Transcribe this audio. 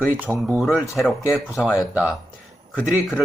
그의 정부를 새롭게 구성하였다. 그들이 그를